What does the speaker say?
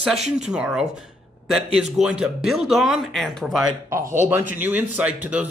Session tomorrow that is going to build on and provide a whole bunch of new insight to those